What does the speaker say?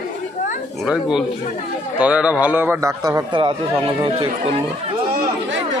ওরাই বলছে। তবে একটা ভালো ব্যাপার, ডাক্তার ফাক্তার আছে, সঙ্গে সঙ্গে চেক করলো।